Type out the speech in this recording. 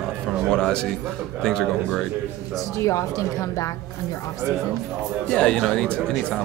From what I see, things are going great. So do you often come back on your off season? Yeah, you know, anytime.